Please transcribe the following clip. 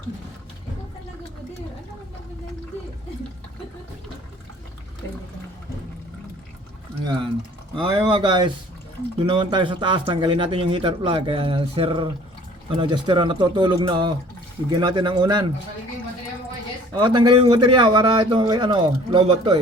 Ikaw talaga, Mader. Ano naman na hindi? Pwede ka na. Ayan. Okay mga guys. Doon naman tayo sa taas. Tanggalin natin yung heater plug. Kaya Sir, ano, Juster, natutulog na oh. Bigyan natin ng unan. Tanggalin ko yung baterya mo kay Jess. Oh, tanggalin yung baterya para ito, ano, lobot to eh.